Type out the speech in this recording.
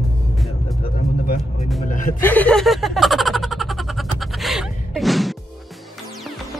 Alam mo na ba? Okay na ba lahat?